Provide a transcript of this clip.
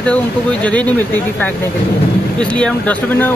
थे, उनको कोई जगह ही नहीं मिलती थी फेंकने के लिए, इसलिए हम डस्टबिन।